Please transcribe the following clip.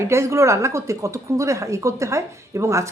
রাইসগুলো রান্না করতে কতক্ষণ ধরে করতে হয় এবং আজকে।